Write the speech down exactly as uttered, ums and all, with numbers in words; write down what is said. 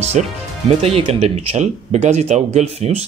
ስር መጠየቅ እንደሚቻል በጋዜጣው ገልፍ ኒውስ።